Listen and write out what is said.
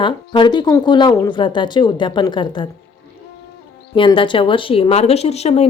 हळदी कुंकू लावून व्रताचे उद्यापन करतात. यंदाच्या वर्षी मार्गशीर्ष महिना.